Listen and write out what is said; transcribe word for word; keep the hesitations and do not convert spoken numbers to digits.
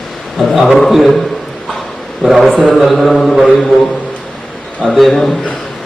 അത് അവർക്ക് ഒരവസരം നൽകണമെന്ന് പറയുമ്പോൾ അദ്ദേഹം.